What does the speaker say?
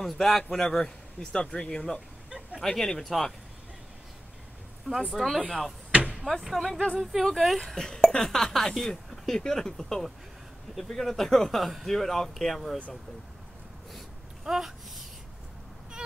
Comes back whenever you stop drinking the milk. I can't even talk. My stomach doesn't feel good. You're gonna blow. If you're gonna throw up, do it off camera or something. Oh.